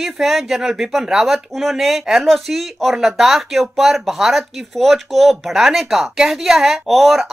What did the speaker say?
हैं जनरल बिपिन रावत, उन्होंने LOC और लद्दाख के ऊपर भारत की फौज को बढ़ाने का कह दिया है और।